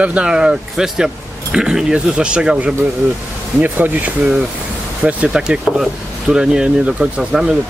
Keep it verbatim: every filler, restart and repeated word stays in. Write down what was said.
Pewna kwestia, Jezus ostrzegał, żeby y, nie wchodzić w kwestie takie, które, które nie, nie do końca znamy lub